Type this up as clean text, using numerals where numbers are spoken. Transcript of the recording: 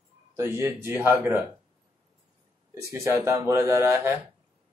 तो ये जिह्वाग्र, इसकी सहायता में बोला जा रहा है।